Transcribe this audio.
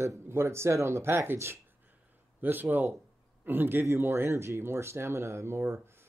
What it said on the package, this will give you more energy, more stamina, more.